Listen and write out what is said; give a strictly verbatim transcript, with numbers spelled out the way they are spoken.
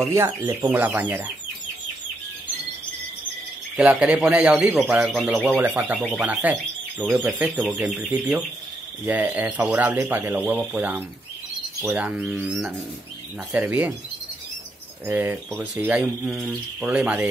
Días les pongo las bañeras. Que las queréis poner, ya os digo, para cuando los huevos les falta poco para nacer. Lo veo perfecto porque en principio ya es favorable para que los huevos puedan, puedan nacer bien. Eh, porque si hay un, un problema de